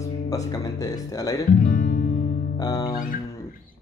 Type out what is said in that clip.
Básicamente al aire.